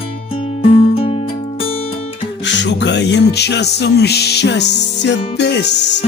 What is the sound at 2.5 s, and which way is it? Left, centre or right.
Music, left.